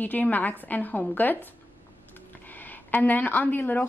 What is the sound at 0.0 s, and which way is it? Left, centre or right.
A woman's voice, left.